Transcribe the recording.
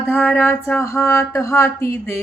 आधाराचा हात हाती दे.